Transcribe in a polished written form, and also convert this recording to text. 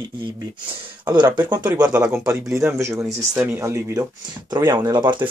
IBI. Allora, per quanto riguarda la compatibilità invece con i sistemi a liquido, troviamo nella parte